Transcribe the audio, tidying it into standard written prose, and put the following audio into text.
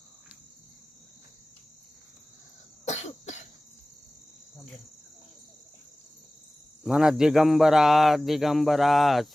म्हणा दिगंबरा दिगंबरा.